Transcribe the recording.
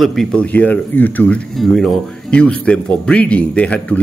People here to use them for breeding. They had to